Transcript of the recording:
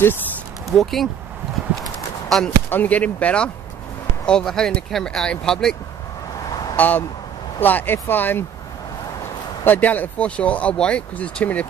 Just walking. I'm getting better of having the camera out in public. Like if I'm down at the foreshore, I won't because there's too many